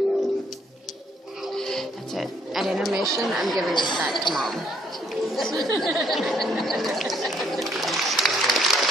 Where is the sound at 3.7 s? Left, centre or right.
Left.